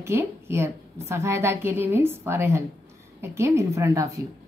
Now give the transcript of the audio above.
Came here. Sahayata ke liye means for a help. I came in front of you.